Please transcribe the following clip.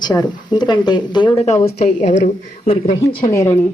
ఇచ్చారు. ఎందుకంటే దేవుడుగా వస్తే ఎవరు మరి గ్రహించలేరని.